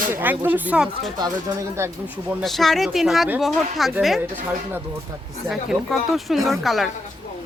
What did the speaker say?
একদম সফট। তাদের জন্য কিন্তু একদম সুবর্ণ একটা 3.5 হাত বহর থাকবে। এটা 3.5 হাত বহর থাকতেছে। দেখেন কত সুন্দর কালার।